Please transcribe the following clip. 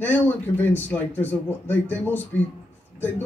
Now I'm convinced, like, there's a, like, they must be, they.